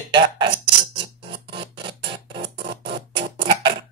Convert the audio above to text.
At